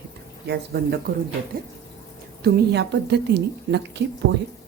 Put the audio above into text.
Gas बंद करून देते. तुम्ही या पद्धतीने नक्की पोहे.